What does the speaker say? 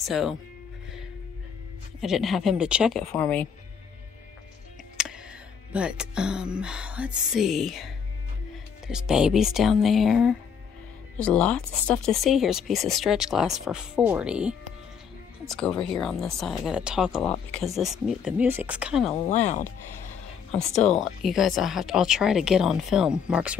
So I didn't have him to check it for me. But let's see. There's babies down there. There's lots of stuff to see. Here's a piece of stretch glass for 40. Let's go over here on this side. I got to talk a lot because the music's kind of loud. I'm still, you guys, I'll try to get on film. Mark's